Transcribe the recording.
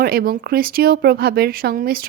এবং খ্রিস্টীয় প্রভাবের সংমিশ্রণ।